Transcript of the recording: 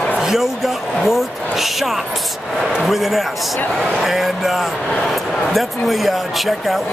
Yoga Workshops with an S. Yep. And definitely check out.